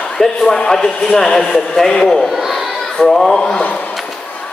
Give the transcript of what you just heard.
That's why Argentina has the tango from.